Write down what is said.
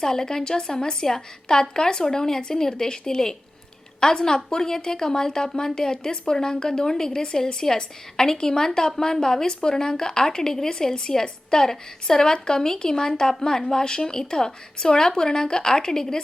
चालकांच्या समस्या तात्काळ सोडवण्याचे निर्देश दिले. आज नागपूर येथे कमाल तापमान 33.2 डिग्री सेल्सिअस आणि किमान तापमान 22.8 डिग्री सेल्सिअस, तर सर्वात कमी किमान तापमान वाशिम इथं 16.8 डिग्री.